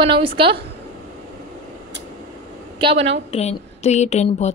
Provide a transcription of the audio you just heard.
बनाऊँ इसका, क्या बनाऊँ? ट्रेन। तो ये ट्रेन बहुत।